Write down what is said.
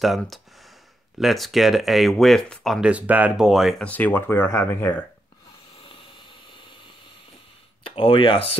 Let's get a whiff on this bad boy and see what we are having here. Oh yeah,